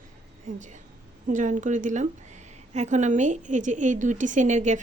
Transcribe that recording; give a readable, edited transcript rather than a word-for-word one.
এই যে জয়েন করে দিলাম। এখন আমি এই যে এই দুইটি চেনের গ্যাপের।